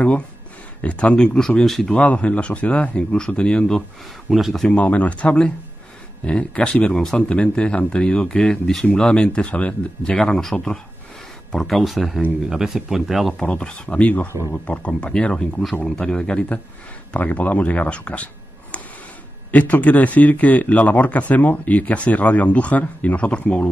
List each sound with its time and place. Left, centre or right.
0.8 s speech: centre
4.3 s speech: centre
4.6 s speech: left; by 13.3 s centre
13.4 s speech: centre